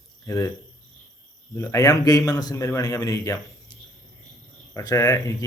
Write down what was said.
ഇതിൽ I am game എന്ന സിനിമയിൽ വേണമെങ്കിൽ അഭിനയിക്കാം. പക്ഷേ എനിക്ക്